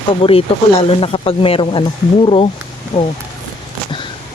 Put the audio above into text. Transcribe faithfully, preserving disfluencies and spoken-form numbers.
Paborito ko lalo na kapag merong ano, buro. Oh.